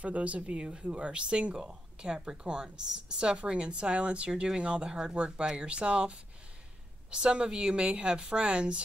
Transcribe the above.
For those of you who are single, Capricorns, suffering in silence, you're doing all the hard work by yourself. Some of you may have friends.